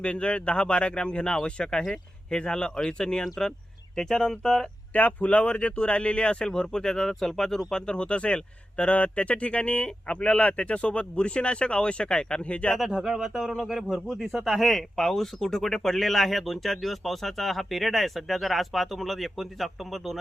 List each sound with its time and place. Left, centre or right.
0.0 s speech: centre
4.9 s speech: left
12.7 s speech: centre